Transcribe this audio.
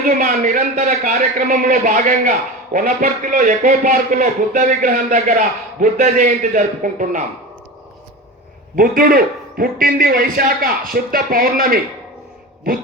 మా నిరంతర కార్యక్రమంలో భాగంగా వనపర్తిలో ఎకో పార్కులో బుద్ధ విగ్రహం దగ్గర బుద్ధ జయంతి జరుపుకుంటున్నాం. బుద్ధుడు పుట్టింది వైశాఖ శుద్ధ పౌర్ణమి.